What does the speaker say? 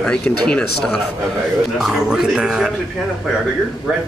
Ike and Tina stuff. Oh, look at that.